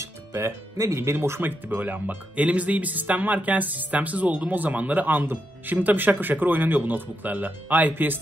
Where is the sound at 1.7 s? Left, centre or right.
Right.